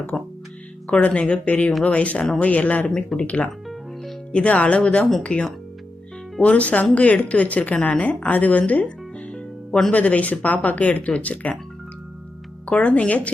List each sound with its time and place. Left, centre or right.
0.1 s speech: centre
1.3 s a woman's voice: left
9.3 s music: centre
9.9 s a woman's voice: left
12.6 s a woman's voice: left